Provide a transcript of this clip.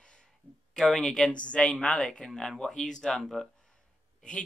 Going against Zayn Malik and what he's done, but he